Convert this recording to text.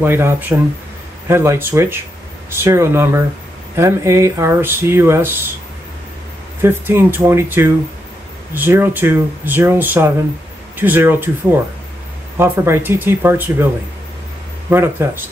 Light option headlight switch, serial number MARCUS 1522 0207 2024. Offered by TT Parts Rebuilding. Run-up test.